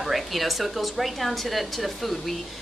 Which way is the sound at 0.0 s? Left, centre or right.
Centre.